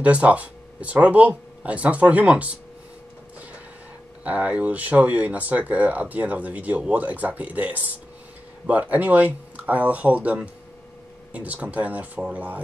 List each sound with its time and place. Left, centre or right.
0.0 s speech: centre
4.2 s speech: centre